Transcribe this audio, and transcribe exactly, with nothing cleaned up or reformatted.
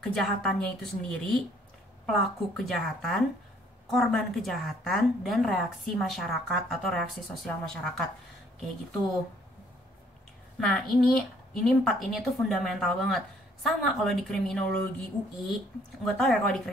Kejahatannya itu sendiri, pelaku kejahatan, korban kejahatan, dan reaksi masyarakat atau reaksi sosial masyarakat kayak gitu. Nah, ini ini empat ini tuh fundamental banget. Sama kalau di kriminologi U I, nggak tahu ya kalau di.